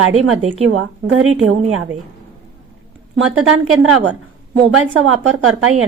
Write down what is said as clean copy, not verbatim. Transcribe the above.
गाडीमध्ये किंवा घरी ठेवून यावे. मतदान केंद्रावर मोबाईलचा वापर करता येणार.